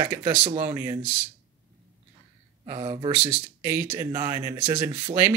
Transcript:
Thessalonians verses 8 and 9, and it says, inflaming